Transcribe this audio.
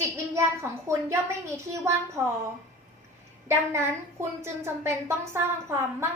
จิตวิญญาณของคุณย่อมไม่มีที่ว่างพอ ดังนั้นคุณจึงจำเป็นต้องสร้างความมั่ง